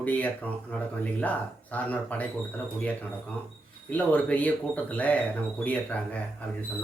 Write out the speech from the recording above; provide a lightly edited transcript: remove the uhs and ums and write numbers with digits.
கொடியேற்றம் நடக்கும் இல்லைங்களா? சாரணர் படை கூட்டத்தில் கொடியேற்றம் நடக்கும். இல்லை ஒரு பெரிய கூட்டத்தில் நம்ம கொடியேற்றாங்க அப்படின்னு சொன்னால்.